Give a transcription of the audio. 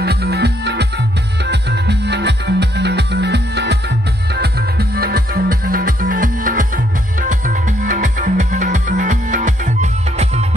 (no speech)